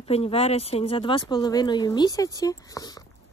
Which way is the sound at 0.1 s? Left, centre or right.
Centre.